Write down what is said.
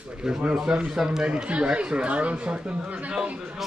There's no 7792X or R or something? There's no.